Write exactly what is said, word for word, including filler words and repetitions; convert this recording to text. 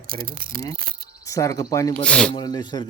करायचं? सारखं पाणी बदलल्यामुळे लय सर्दी.